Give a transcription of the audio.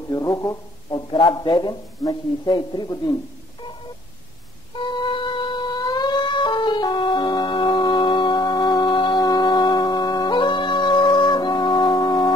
Руков от град Девин на 63 години.